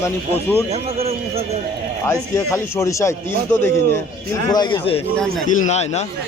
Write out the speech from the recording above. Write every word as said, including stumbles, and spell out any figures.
আমদানি প্রচুর আজকে, খালি সরিষায়। তিল তো দেখিনি, তিল ফুরাই গেছে, তিল নাই না।